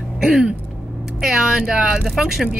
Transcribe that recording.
And the Function